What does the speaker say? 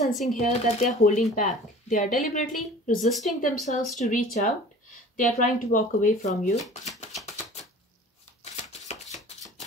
Sensing here that they are holding back. They are deliberately resisting themselves to reach out. They are trying to walk away from you.